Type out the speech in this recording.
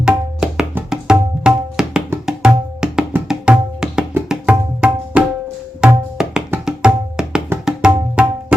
(no speech)